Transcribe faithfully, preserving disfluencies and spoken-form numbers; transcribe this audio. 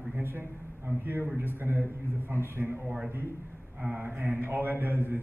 Comprehension. Um, here we're just gonna use the function O R D, uh, and all that does is